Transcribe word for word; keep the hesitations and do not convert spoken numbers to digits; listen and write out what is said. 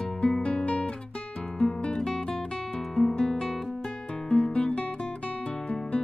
(no speech)